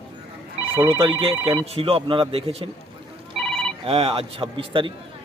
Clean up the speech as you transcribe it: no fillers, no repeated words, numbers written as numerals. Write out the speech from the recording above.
16 তারিখে ক্যাম্প ছিল, আপনারা দেখেছেন। হ্যাঁ, আজ 26 তারিখ।